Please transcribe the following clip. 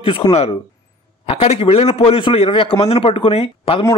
తీసుకున్నారు. అక్కడికి వెళ్లిన పోలీసులు 21 మందిని పట్టుకుని 13